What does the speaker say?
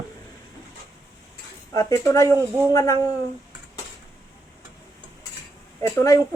At ito na yung bunga ng, ito na yung